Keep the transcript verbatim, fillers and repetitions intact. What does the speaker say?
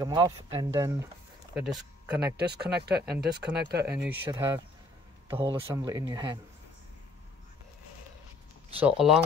Them off, and then you disconnect this connector and this connector, and you should have the whole assembly in your hand. So along